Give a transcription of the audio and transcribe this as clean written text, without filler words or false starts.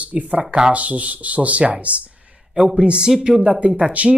E fracassos sociais. É o princípio da tentativa.